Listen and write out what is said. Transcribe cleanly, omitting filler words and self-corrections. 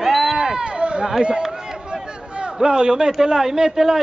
Ya, ahí está. Claudio, métela ahí, métela.